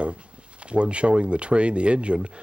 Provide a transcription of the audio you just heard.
One showing the train, the engine.